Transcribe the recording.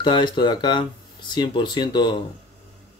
Está esto de acá, 100%.